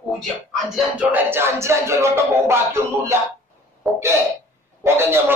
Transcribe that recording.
0. 5-ന് 5 കൊണ്ട് ഹരിച്ചാൽ 5-ന് 5 ഒരു വട്ടം പോകും, ബാക്കിയൊന്നുമില്ല. ഓക്കെ, നമ്മൾ.